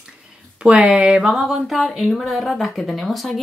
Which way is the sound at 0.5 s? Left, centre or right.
Right.